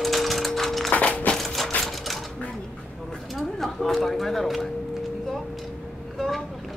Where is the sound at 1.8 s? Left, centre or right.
Centre.